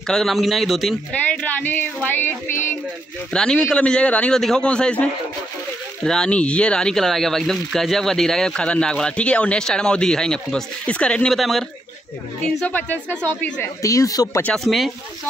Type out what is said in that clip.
Colour का नाम गिनाएंगे 2-3। Red, रानी, white, pink. रानी भी कलर मिल जाएगा। रानी कलर दिखाओ कौन सा है इसमें। रानी, ये रानी कलर आ गया भाई, एकदम गजब का दिख रहा है, खतरनाक वाला, ठीक है। और नेक्स्ट आइटम और दिखाएंगे आपको बस। इसका रेट नहीं बताया मगर। 350 का 100 पीस है। 350 में।